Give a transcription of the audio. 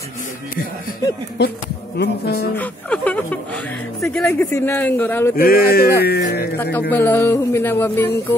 Put, belum. Siki lagi sinau nggur alut taqabbalallahu minna wa minkum.